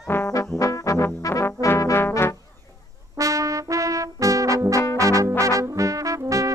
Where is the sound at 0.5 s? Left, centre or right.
Left.